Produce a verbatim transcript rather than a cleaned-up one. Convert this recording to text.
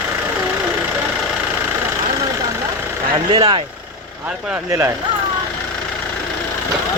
आणलेला आहे, हार पण आणलेला आहे.